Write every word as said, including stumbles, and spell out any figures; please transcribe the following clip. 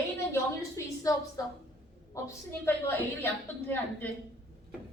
A는 영일 수 있어, 없어? 없으니까 이거 A로 약분 돼, 안 돼?